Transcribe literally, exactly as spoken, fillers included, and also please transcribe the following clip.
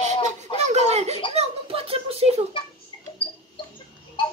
Não, não, galera. Não, não pode ser possível.